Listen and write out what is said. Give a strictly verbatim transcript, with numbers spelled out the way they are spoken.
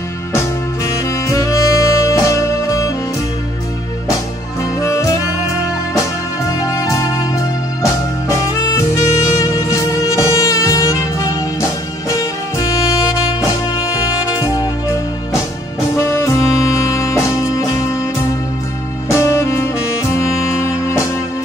(no speech)